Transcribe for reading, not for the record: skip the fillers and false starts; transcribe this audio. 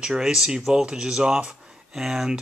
Your AC voltage is off and